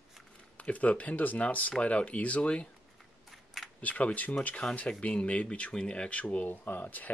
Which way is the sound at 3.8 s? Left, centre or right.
Left.